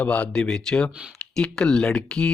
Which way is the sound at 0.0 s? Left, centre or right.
Left.